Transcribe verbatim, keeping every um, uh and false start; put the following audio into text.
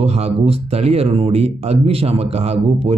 ಹಾಗೂ ಸ್ಥಳೀಯರು ನೋಡಿ ಅಗ್ನಿಶಾಮಕ ಹಾಗೂ ಪೊಲೀಸ್.